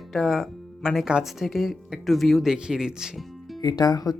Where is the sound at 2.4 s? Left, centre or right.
Centre.